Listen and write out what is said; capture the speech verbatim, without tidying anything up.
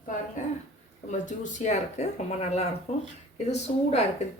பாருங்கள், ரொம்ப ஜூஸியாக இருக்குது, ரொம்ப நல்லாயிருக்கும். இது சூடாக இருக்குது.